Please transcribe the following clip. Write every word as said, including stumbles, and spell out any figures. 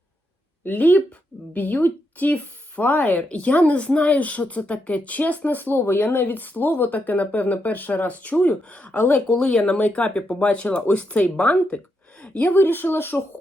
Lip Beautifier. Я не знаю, що це таке. Чесне слово, я навіть слово таке, напевно, перший раз чую. Але коли я на мейкапі побачила ось цей бантик, я вирішила, що.